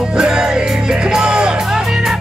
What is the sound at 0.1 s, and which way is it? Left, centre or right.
Music, centre.